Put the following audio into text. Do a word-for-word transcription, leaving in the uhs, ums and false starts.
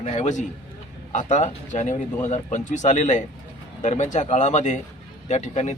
करण्याऐवजी आता जानेवारी दोन हजार पंचवीस आलेलं आहे. दरम्यानच्या काळामध्ये त्या ठिकाणी.